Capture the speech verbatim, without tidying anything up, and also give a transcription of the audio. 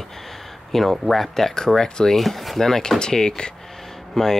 you know, wrap that correctly. Then I can take my